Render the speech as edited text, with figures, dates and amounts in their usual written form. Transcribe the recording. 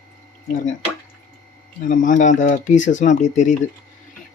பாருங்க, நல்லா மாங்காய் அந்த பீசஸ்லாம் அப்படியே தெரியுது.